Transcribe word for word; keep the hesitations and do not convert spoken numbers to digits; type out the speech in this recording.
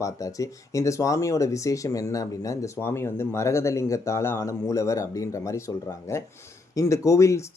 பார்த்தாச்சு. இந்த சுவாமியோட விசேஷம் என்ன அப்படின்னா, இந்த சுவாமி வந்து மரகதலிங்கத்தால் ஆன மூலவர் அப்படின்ற மாதிரி சொல்கிறாங்க. இந்த கோவில்.